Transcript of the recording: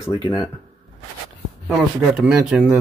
Leaking at. I almost forgot to mention